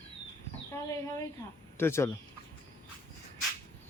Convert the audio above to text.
তাহলে এভাবেই থাক। তো চলো।